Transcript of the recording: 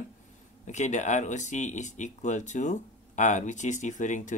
Okay, the ROC is equal to R, which is referring to